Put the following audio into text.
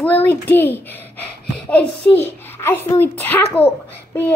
Lily D, and she actually tackled me.